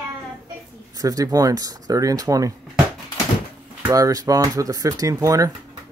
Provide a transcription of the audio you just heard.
50. 50 points, 30 and 20. Rye responds with a 15-pointer.